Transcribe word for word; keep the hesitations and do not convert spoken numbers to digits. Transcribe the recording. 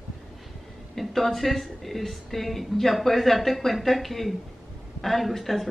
Entonces, este, ya puedes darte cuenta que algo estás